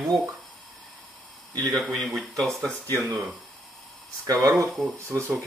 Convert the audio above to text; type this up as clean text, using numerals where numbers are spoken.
Вок или какую-нибудь толстостенную сковородку с высоким.